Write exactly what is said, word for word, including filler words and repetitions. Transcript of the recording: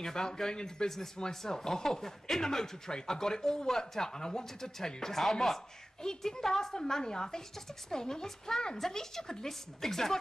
About going into business for myself. Oh. In the motor trade. I've got it all worked out, and I wanted to tell you just How much? He didn't ask for money, Arthur. He's just explaining his plans. At least you could listen. Exactly.